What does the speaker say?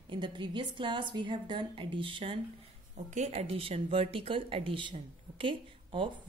In the previous class we have done addition, okay, addition, vertical addition, okay, of